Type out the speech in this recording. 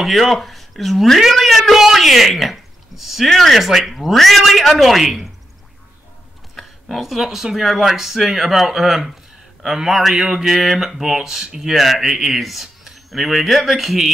Here is really annoying! Seriously, really annoying! Not something I like saying about a Mario game, but yeah, it is. Anyway, get the key.